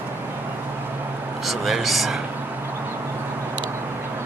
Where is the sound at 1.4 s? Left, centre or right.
Centre.